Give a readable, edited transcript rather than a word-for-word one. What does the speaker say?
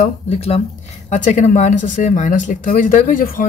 লিখলাম। আচ্ছা, এখানে মাইনাস আছে, মাইনাস লিখতে হবে। যে দেখো, যে।